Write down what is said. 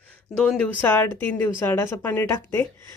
2 दिवसाआड, 3 दिवसाआड असं पाणी टाकते.